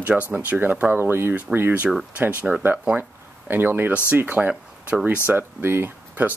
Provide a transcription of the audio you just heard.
Adjustments, you're going to probably reuse your tensioner at that point, and you'll need a C-clamp to reset the piston.